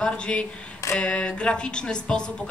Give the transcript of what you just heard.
Bardziej graficzny sposób.